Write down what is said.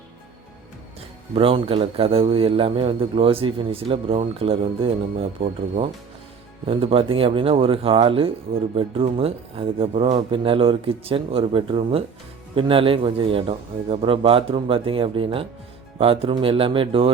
Brown colour கதவு எல்லாமே வந்து க்ளோசி ஃபினிஷில் ப்ரௌன் கலர் வந்து நம்ம போட்டிருக்கோம். வந்து பார்த்திங்க அப்படின்னா ஒரு ஹாலு, ஒரு பெட்ரூமு, அதுக்கப்புறம் பின்னால் ஒரு கிச்சன், ஒரு பெட்ரூமு, பின்னாலேயும் கொஞ்சம் இடம். அதுக்கப்புறம் பாத்ரூம் பார்த்திங்க அப்படின்னா பாத்ரூம் எல்லாமே டோர்.